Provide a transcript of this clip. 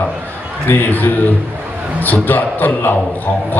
นี่คือสุดยอดต้นเหล่าของ